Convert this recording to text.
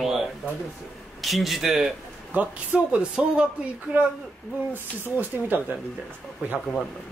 大丈夫ですよ。禁じて。楽器倉庫で総額いくら分試奏してみたみたいなのいいんじゃないですか。これ100万なんで。